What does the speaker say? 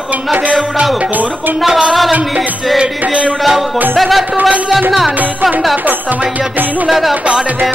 దేవుడావు, కోరుకున్న వరాలన్నీ ఇచ్చేటి దేవుడావు. కొండగట్టు అంజన్న నీ కొండ కొత్తమయ్య దీనులగా పాడదే.